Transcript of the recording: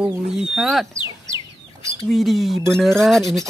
Lihat. Widih, beneran ini.